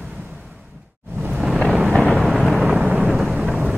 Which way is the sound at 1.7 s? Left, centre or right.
Centre.